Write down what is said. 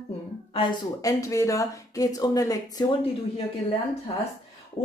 Also entweder geht es um eine Lektion, die du hier gelernt hast,